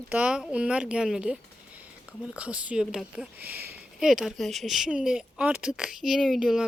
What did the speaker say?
Daha onlar gelmedi. Kamera kasıyor, bir dakika. Evet arkadaşlar, şimdi artık yeni videolar.